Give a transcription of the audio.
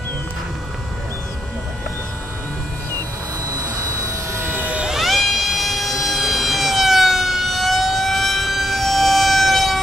(no speech)